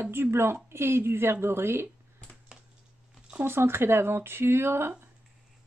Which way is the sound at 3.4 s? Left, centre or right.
Right.